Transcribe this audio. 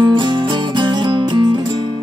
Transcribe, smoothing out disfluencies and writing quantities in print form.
(no speech)